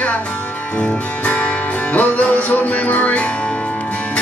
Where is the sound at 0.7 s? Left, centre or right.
Left.